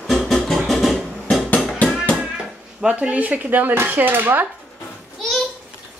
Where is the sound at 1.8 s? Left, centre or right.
Left.